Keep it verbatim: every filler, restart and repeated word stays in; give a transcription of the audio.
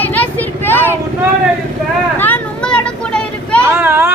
நேசிப்பேன். நான் உன்னோட இருப்பேன். நான் உங்களோட கூட இருப்பேன். ஆனா.